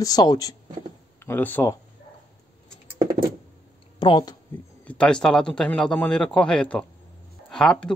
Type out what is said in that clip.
Solte. Olha só. Pronto. Está instalado no terminal da maneira correta, ó. Rápido.